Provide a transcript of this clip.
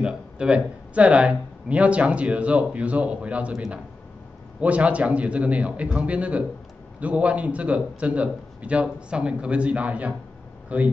了，对不对？再来，你要讲解的时候，比如说我回到这边来，我想要讲解这个内容，哎，旁边那个，如果万一这个真的比较上面，可不可以自己拉一下？可以。